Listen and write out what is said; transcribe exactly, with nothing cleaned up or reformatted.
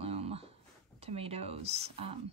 Tomatoes. Um,